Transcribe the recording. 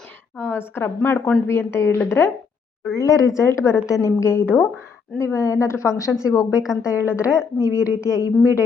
Scrub ಮಾಡ್ಕೊಂಡ್ವಿ ಅಂತ ಹೇಳಿದ್ರೆ ಒಳ್ಳೆ ರಿಸಲ್ಟ್ ಬರುತ್ತೆ ನಿಮಗೆ ಇದು. ನೀವು ಏನಾದರೂ ಫಂಕ್ಷನ್ಸಿಗೆ ಹೋಗ್ಬೇಕಂತ ಹೇಳಿದ್ರೆ ನೀವು ಈ ರೀತಿಯ ಇಮ್ಮಿಡಿಯೇಟ್.